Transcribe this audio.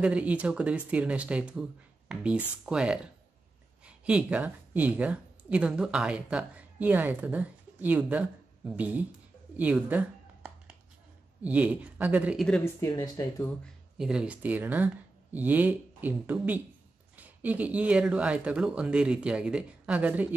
ಹಾಗಾದರೆ ಈ ಚೌಕದ ವಿಸ್ತೀರ್ಣ ಎಷ್ಟಾಯಿತು? B square. ಈಗ ಇದೊಂದು ಆಯತ. ಈ ಆಯತದ ಈ ಉದ್ದ ಬಿ, ಈ ಉದ್ದ ಎ. ಹಾಗಾದರೆ ಇದರ ವಿಸ್ತೀರ್ಣ ಎಷ್ಟಾಯಿತು? ಇದರ ವಿಸ್ತೀರ್ಣ A into B. ಈಗ ಈ ಎರಡು ಆಯತಗಳು ಒಂದೇ ರೀತಿಯಾಗಿದೆ. ಹಾಗಾದರೆ.